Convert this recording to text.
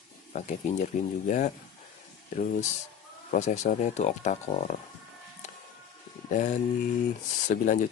Pakai fingerprint juga. Terus prosesornya itu octa-core. Dan lebih lanjut.